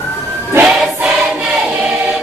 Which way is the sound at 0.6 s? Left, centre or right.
Right.